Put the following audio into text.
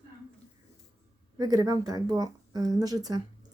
Wygrywam tak, bo nożyce.